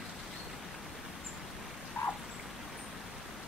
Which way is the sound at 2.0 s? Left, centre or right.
Left.